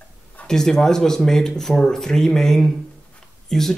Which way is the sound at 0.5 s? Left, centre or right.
Centre.